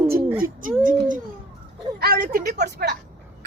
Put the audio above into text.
ಅವಳಿಗೆ ತಿಂಡಿ ಕೊಡ್ಸ್ಬೇಡ.